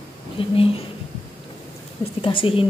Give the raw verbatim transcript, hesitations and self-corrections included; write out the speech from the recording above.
Ini terus dikasih.